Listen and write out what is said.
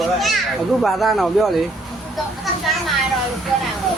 အခုဘာသာနော်ပြောလေ။ အခုစားမှာတော့ပြောလိုက်။